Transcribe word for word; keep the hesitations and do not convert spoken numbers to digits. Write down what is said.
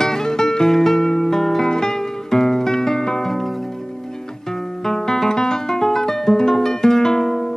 (no speech)